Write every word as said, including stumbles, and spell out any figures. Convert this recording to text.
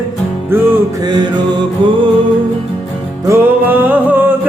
দুঃখের ফুল তোমা।